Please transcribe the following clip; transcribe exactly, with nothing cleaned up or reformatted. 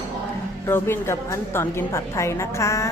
โรบินกับอันตอนกินผัดไทยนะคะ